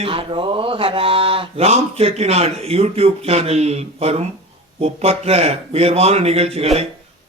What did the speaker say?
அரோகரா. ராம் செட்டிநாடு யூடியூப் சேனலில் வரும் ஒப்பற்ற உயர்வான நிகழ்ச்சிகளை.